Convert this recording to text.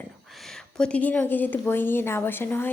প্রতিদিন ওকে যদি বই নিয়ে না বসানো হয়।